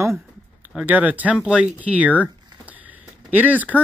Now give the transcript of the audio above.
I've got a template here. It is currently